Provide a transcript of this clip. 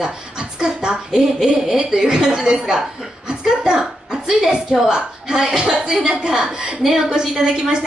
暑かった、という感じですが、暑かった、暑いです今日は。はい、暑い中ね、お越しいただきました。